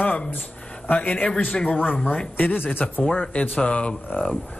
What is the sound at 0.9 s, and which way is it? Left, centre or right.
A man's voice, left.